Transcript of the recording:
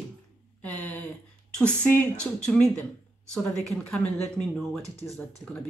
To meet them so that they can come and let me know what it is that they're going to be.